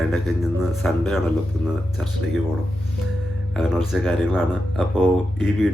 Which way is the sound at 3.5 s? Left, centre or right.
Centre.